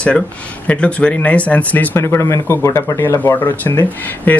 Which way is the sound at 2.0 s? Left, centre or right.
Left.